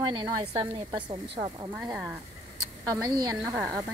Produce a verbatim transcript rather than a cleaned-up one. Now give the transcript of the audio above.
หน่วยน้อยๆซ้ำนี่ผสมชอบเอามาอ่า เอามาเยียนเนาะค่ะเอามา